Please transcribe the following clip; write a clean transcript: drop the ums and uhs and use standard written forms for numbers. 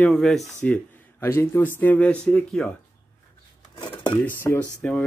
VSC. A gente tem um sistema VSC aqui, ó. Esse é o sistema.